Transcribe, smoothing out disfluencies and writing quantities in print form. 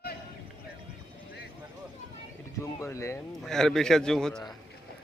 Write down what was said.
একটু জুম করলেন। আর বেশি জুম হচ্ছে।